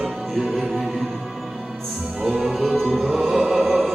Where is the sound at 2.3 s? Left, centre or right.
Centre.